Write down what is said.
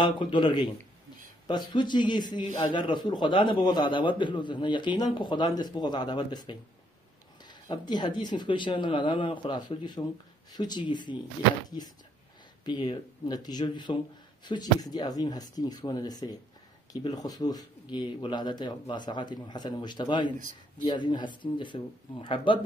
کھو دو لرگے اِن۔ پس سُو چِگی سی اگر رسول خدا نہ بغض عداوت بیاس لو زیرس نہ یقیناً کھو خدا نہ دیس بغض عداوت بیاسپا اِن۔ اب دی حدیث نِسکو شینا ن٘دانگ نہ خلاصو چی سونگ، سُو چِگی سی دی حدیث پی نتیجو چی سونگ، سُو چِگی سی دی عظیم ہستی نِسکو نہ دیسے کہ بالخصوص دی ولادت باسعادت امام حسن مجتبیٰ اِن، دی عظیم ہستی دیسے محبت۔